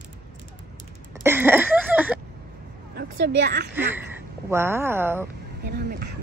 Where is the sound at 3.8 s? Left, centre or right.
Centre.